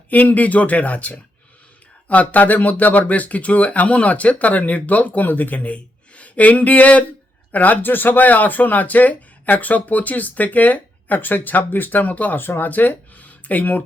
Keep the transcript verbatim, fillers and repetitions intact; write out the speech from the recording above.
ইন্ডি জোটের আছে। আর তাদের মধ্যে আবার বেশ কিছু এমন আছে তারা নির্দল, কোনো দিকে নেই। এনডিএর রাজ্যসভায় আসন আছে একশো পঁচিশ থেকে একশো ছাব্বিশটার মতো আসন আছে এই মুহূর্তে।